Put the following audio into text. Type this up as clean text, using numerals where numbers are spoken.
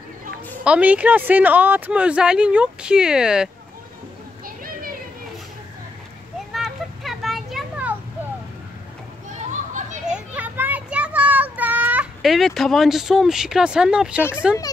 Ama İkra, senin ağ atma özelliğin yok ki. Benim artık tabancam oldu. Benim tabancam oldu. Evet, tabancası olmuş İkra, sen ne yapacaksın?